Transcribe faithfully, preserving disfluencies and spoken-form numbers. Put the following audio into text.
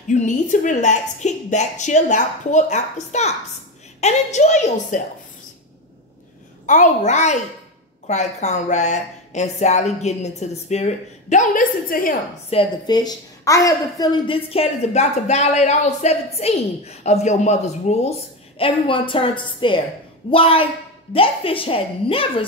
You need to relax, kick back, chill out, pull out the stops, and enjoy yourselves. All right, cried Conrad and Sally, getting into the spirit. Don't listen to him, said the fish. I have the feeling this cat is about to violate all seventeen of your mother's rules. Everyone turned to stare. Why, that fish had never